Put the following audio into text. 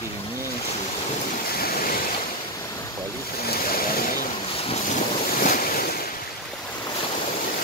Меньше, палитрами, огоней.